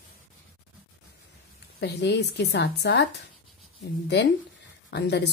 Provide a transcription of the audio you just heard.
पहले इसके साथ साथ, then अंदर।